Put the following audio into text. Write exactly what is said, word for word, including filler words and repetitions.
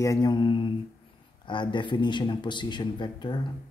Yan yung uh, definition ng position vector.